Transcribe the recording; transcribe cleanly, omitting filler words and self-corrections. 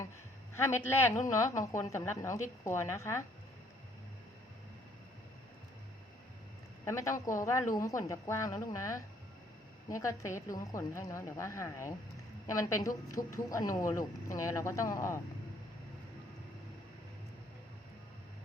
5 เม็ดแรกนุ่นเนาะบางคนสำหรับน้องที่กลัวนะคะ แล้วไม่ต้องกลัวว่ารูมขนจะกว้างนะลูกนะ นี่ก็ save รูมขนให้เนาะเดี๋ยวว่าหายเนี่ยมันเป็นทุกอนูลูกยังไงเราก็ต้องเอาออก